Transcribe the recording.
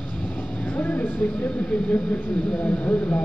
One of the significant differences that I've heard about.